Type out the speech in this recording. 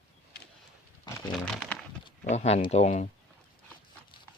โอเค ก็หั่นตรง